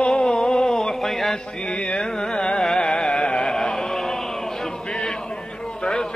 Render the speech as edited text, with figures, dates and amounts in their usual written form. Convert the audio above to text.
أسيا.